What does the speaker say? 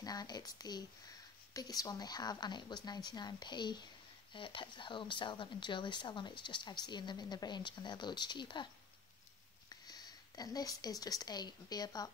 It's the biggest one they have, and it was 99p. Pets at Home sell them and Jollyes sell them. It's just I've seen them in the range and they're loads cheaper. Then this is just a beer box.